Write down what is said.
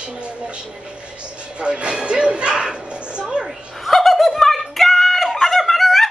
She never mentioned any of this. Dude! Sorry. Oh my God! Heather Matarazzo!